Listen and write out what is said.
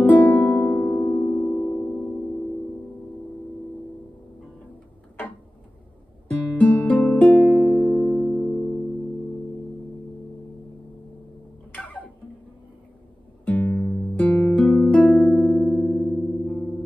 (no speech)